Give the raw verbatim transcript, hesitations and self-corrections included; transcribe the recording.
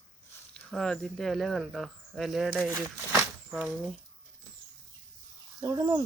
ആ അതിന്റെ ഇല കണ്ടോ? ഇലയുടെ ഒരു ഭംഗി. ഇവിടെ.